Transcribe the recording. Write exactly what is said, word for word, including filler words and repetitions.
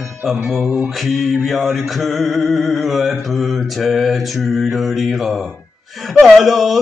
Un mot qui vient du cœur et peut-être tu le liras. Alors.